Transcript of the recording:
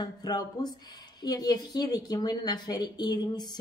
Ανθρώπους. Η ευχή δική μου είναι να φέρει ειρήνη σε